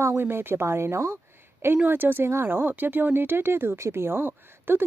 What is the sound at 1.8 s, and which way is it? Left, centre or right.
Speech, right.